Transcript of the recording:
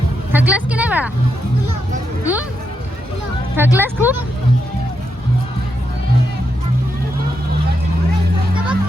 थकलास की नाही बाळा? हम्म? थकलास खूप?